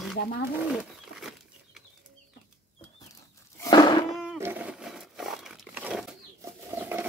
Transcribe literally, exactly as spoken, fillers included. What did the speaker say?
Dá mais bonito.